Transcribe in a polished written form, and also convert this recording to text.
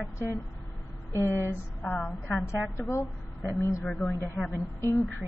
Surfactant is contactable, that means we're going to have an increase.